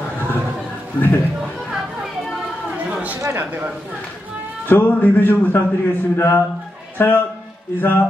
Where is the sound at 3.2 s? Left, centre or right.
Right.